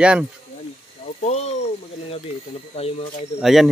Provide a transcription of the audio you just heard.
Yan. Yan. Ciao po, magandang gabi. Ito na po tayo mga ka-idol. Ayan.